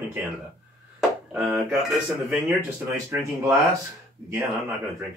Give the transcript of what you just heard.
In Canada. Got this in the vineyard, just a nice drinking glass. Again, I'm not going to drink.